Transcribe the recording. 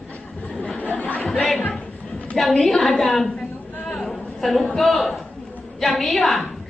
เล่น อย่างนี้ล่ะอาจารย์ สนุกเกอร์ อย่างนี้ล่ะ